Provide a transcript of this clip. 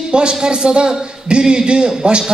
Башкарса да, бир үйдү.